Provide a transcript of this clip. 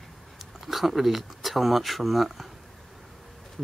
Can't really tell much from that.